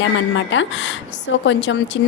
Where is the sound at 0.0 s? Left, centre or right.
Left.